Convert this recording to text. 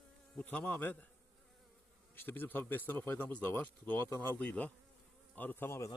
Bu tamamen işte bizim tabi besleme faydamız da var. Doğadan aldığıyla arı tamamen.